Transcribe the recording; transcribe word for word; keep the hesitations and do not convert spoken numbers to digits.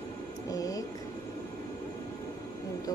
एक, दो।